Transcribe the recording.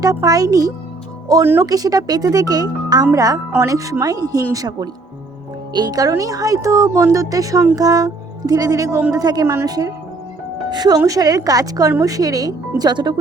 পাইনি, অন্যকে সেটা পেতে দেখে আমরা অনেক সময় হিংসা করি। এই কারণেই হয়তো বন্ধুত্বের সংখ্যা ধীরে ধীরে কমতে থাকে মানুষের। সংসারের কাজকর্ম সেরে যতটুকু।